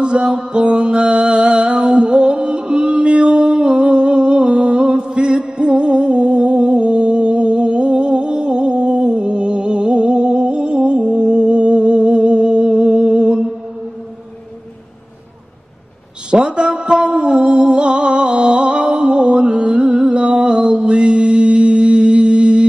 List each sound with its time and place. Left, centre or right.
0.0 s mantra: right
16.3 s music: right